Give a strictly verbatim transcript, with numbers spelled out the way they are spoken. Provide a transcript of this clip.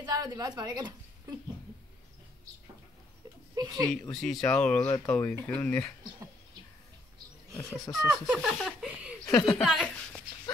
ꯆꯥꯔꯨꯗꯤ ꯃꯥ ꯁꯨꯃꯥꯏꯅ ꯀꯩꯅꯣ꯫ ꯎꯆꯤ ꯎꯆꯤ ꯆꯥꯎꯔꯒ ꯇꯧꯔꯤ ꯐꯤꯕꯝꯅꯤ꯫ ꯑꯁ ꯑꯁ ꯑꯁ ꯑꯁ ꯑꯁ꯫ ꯎꯆꯤ ꯆꯥꯔꯦ꯫